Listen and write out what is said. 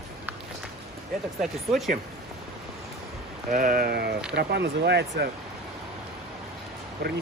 Это, кстати, Сочи. Тропа называется.